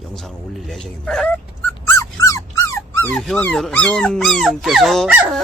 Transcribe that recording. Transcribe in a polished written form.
영상을 올릴 예정입니다. 우리 회원분께서.